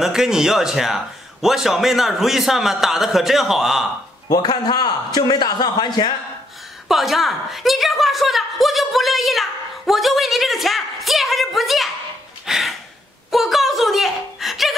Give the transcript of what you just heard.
能跟你要钱？我小妹那如意算盘打的可真好啊！我看她就没打算还钱。宝强，你这话说的我就不乐意了。我就问你这个钱借还是不借？我告诉你，这个。